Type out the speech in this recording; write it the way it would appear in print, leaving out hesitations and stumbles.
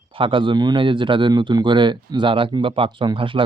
ফাঁকা জমিও নাই যে যেটাতে নতুন করে জারা কিংবা পাকচং ঘাস।